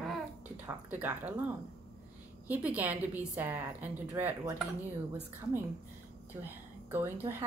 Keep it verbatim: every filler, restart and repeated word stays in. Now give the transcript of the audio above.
to talk to God alone. He began to be sad and to dread what he knew was coming to going to happen.